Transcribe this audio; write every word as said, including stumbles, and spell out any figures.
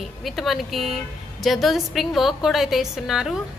With మనకి zardozi spring work కూడా అయితే ఇస్తున్నారు.